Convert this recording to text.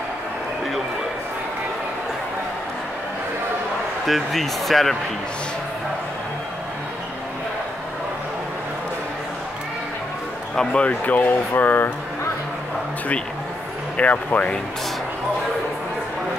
Disney centerpiece. I'm gonna go over to the airplanes.